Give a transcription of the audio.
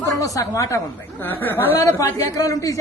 సగం వాటా ఉంది. పల్లాన 25 ఎకరాలు ఉంటే.